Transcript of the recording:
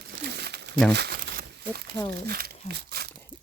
ยัง เฮ็ดเข้า